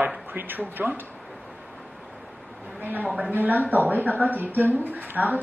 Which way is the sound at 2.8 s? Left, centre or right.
Right.